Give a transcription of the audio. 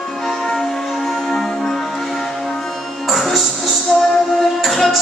Christmas night.